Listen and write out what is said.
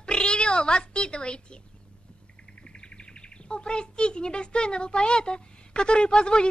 Привел, воспитывайте. О, простите недостойного поэта, который позволит.